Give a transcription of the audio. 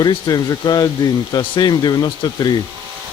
Товариство МЖК-1 та Сейм 93.